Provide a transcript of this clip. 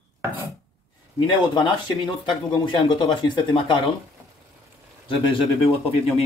Minęło 12 minut, tak długo musiałem gotować niestety makaron, żeby był odpowiednio.